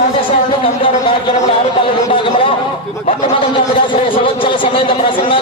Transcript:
Committee కార్యక్రమంలో ఆరుపల్లి విభాగంలో మొట్టమొదటి జతగా శ్రీ సువర్చల సమేత ప్రసన్న.